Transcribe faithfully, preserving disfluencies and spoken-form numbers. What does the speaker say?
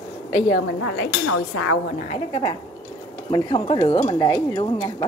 Bây giờ mình lấy cái nồi xào hồi nãy đó các bạn, mình không có rửa, mình để gì luôn nha.